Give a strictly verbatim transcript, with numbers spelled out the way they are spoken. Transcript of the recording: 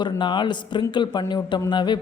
ஒரு நாலு ஸ்ப்ரிங்கிள் பண்ணி விட்டோம்னாவே.